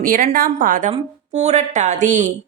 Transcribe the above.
இரண்டாம் பாதம், பூரட்டாதி.